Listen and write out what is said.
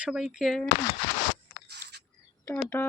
সবাইকে, টাটা।